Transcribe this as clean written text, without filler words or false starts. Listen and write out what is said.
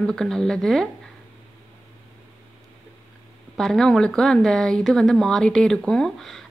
உடம்புக்கு நல்லது. பாருங்கள், உங்களுக்கு அந்த இது வந்து மாறிட்டே இருக்கும்.